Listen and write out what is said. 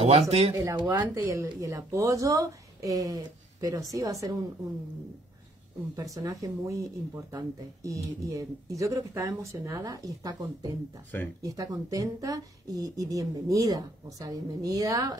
Aguante. El aguante y el apoyo, pero sí va a ser un personaje muy importante. Y yo creo que está emocionada y está contenta. Sí. Y está contenta y bienvenida, o sea, bienvenida.